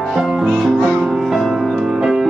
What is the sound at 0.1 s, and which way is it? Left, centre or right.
Music, centre.